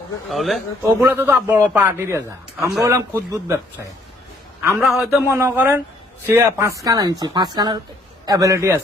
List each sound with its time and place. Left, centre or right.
0.3 s a man's voice: centre
4.8 s a man's voice: centre